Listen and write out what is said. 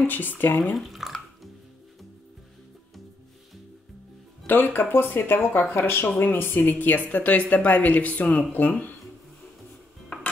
Частями. Только после того, как хорошо вымесили тесто, то есть добавили всю муку.